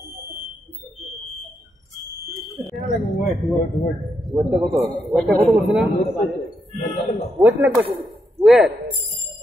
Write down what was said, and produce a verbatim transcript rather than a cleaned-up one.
ওয়েটটা কত? ওয়েটটা কত করছে না? ওয়েট লাগবে, ওয়েট।